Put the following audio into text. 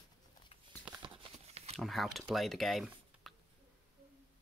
On how to play the game.